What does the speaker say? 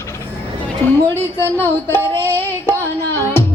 मुळीच नव्हतं रे काना.